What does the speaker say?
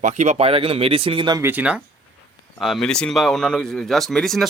পাখি বা পায়রা কিন্তু মেডিসিন কিন্তু আমি বেচি না, মেডিসিন বা অন্যান্য জাস্ট মেডিসিনটা।